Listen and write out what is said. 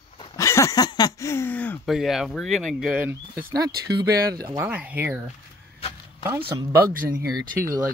But yeah, we're getting good. It's not too bad. A lot of hair. Found some bugs in here too.